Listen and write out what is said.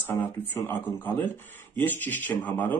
Պատասխանատվություն ակնկալել, ես ճիշտ չեմ համարում։